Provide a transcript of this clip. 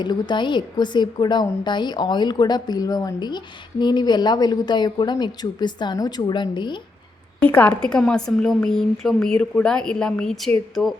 వెలుగుతాయి, ఎక్కువసేపు కూడా ఉంటాయి, ఆయిల్ కూడా పీల్వవండి. నేను ఇవి ఎలా వెలుగుతాయో కూడా మీకు చూపిస్తాను, చూడండి. ఈ కార్తీక మాసంలో మీ ఇంట్లో మీరు కూడా ఇలా మీ చేత్తో.